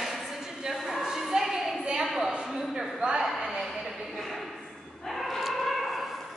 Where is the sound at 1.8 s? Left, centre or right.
Right.